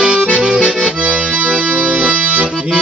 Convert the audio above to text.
(no speech)